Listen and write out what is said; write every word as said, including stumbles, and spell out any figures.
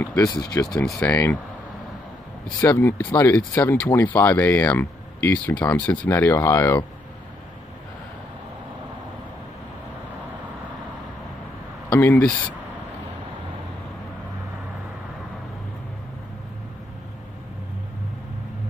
This is just insane. It's seven. It's not. It's seven twenty-five A M Eastern Time, Cincinnati, Ohio. I mean, this.